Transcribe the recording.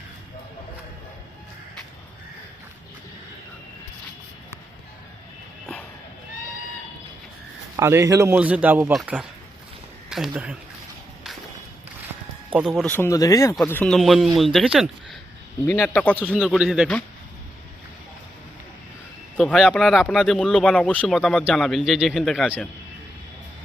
আর এই হলো মসজিদ আবু বাক্কার। এই দেখেন কত বড় সুন্দর, দেখেছেন কত সুন্দর দেখেছেন মিনারটা কত সুন্দর করেছে দেখুন। তো ভাই আপনারা আপনাদের মূল্যবান অবশ্যই মতামত জানাবেন যে যেখান থেকে আছেন।